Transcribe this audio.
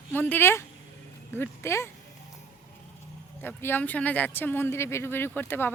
মন্দিরে ঘুরতে। তা প্রিয়ম সোনা যাচ্ছে মন্দিরে বেরু বেরু করতে। বাবা।